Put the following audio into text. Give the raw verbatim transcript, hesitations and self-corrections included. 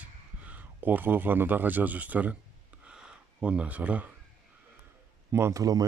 Korkuluklarını takacağız üstlerin. Ondan sonra mantolamaya.